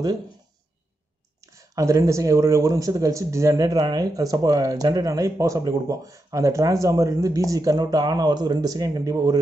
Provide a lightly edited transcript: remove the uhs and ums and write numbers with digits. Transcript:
அந்த 2 செகண்ட் ஒரு நிமிஷத்துக்கு கழிச்சு ஜென்ரேட்டர் ஆன் ஆகி அது ஜென்ரேட் ஆன் ஆகி பவர் சப்ளை கொடுக்கும். அந்த டிரான்ஸ்ஃபார்மர் இருந்து DC convert on ஆகிறதுக்கு 2 செகண்ட் கண்டிப்பாக ஒரு.